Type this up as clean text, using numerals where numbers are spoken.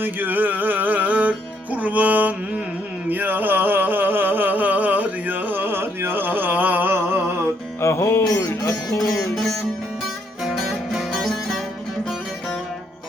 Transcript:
Gör kurban yar yar yar. Ahoy ahoy.